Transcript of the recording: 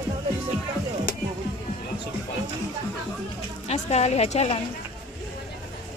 Aska, lihat jalan.